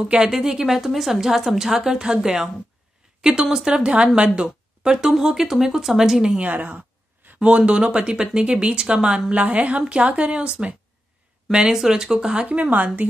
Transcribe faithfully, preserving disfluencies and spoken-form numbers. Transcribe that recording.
वो कहते थे कि मैं तुम्हें समझा समझा कर थक गया हूं कि तुम उस तरफ ध्यान मत दो, पर तुम हो कि तुम्हें कुछ समझ ही नहीं आ रहा। वो उन दोनों पति पत्नी के बीच का मामला है, हम क्या करें उसमें। मैंने सूरज को कहा कि मैं मानती।